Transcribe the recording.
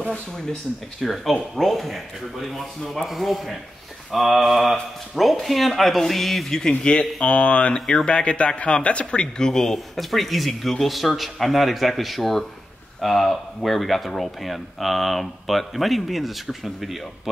What else are we missing exterior? Oh, roll pan. Everybody wants to know about the roll pan. Roll pan, I believe you can get on airbagit.com. That's a pretty easy Google search. I'm not exactly sure where we got the roll pan, but it might even be in the description of the video.